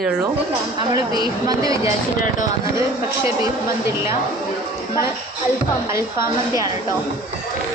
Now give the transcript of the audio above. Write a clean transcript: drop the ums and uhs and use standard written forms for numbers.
ഉള്ളൂ. നമ്മൾ ബീഫ് മന്തി വിചാരിച്ചിട്ടാട്ടോ വന്നത്, പക്ഷേ ബീഫ് മന്തി ഇല്ല. നമ്മൾ അൽഫാം മന്തിയാണ് കേട്ടോ.